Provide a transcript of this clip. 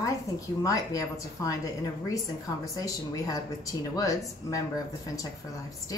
I think you might be able to find it in a recent conversation we had with Tina Woods, member of the FinTech for Life.